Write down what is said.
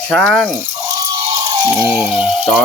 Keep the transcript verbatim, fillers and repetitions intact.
ช้าง นี่ตอน